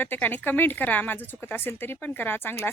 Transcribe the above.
प्रत्येकाने कमेंट करा, माझं चुकत असेल तरी पण करा, चांगलं.